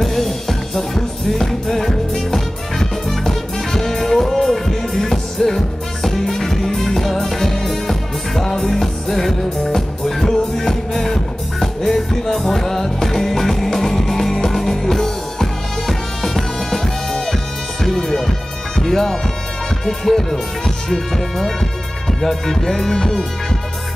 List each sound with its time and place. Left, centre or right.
0.0 s music: centre